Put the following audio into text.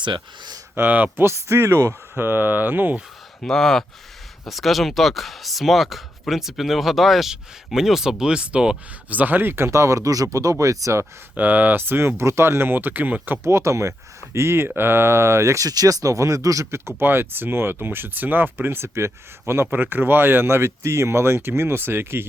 Все. По стилю, ну, на, скажімо так, смак, в принципі, не вгадаєш. Мені особисто взагалі Кентавр дуже подобається своїми брутальними такими капотами. І, якщо чесно, вони дуже підкупають ціною, тому що ціна, в принципі, вона перекриває навіть ті маленькі мінуси, які